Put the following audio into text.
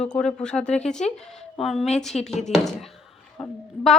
করে প্রসাদ রেখেছি, আমার মেয়ে ছিটিয়ে দিয়েছে।